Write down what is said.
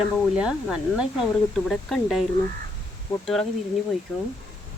പോവില്ല, നന്നായി ഫ്ലവർ കിട്ടും. ഇവിടെയൊക്കെ ഉണ്ടായിരുന്നു, മുട്ടുകളൊക്കെ വിരിഞ്ഞ് പോയിക്കും.